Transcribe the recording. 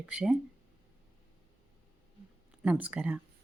ನಮಸ್ಕಾರ.